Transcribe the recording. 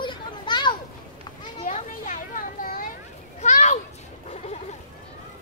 Đâu? Gì không đi giày của ông ơi? Không.